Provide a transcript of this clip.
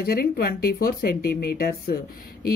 Measuring 24 centimeters.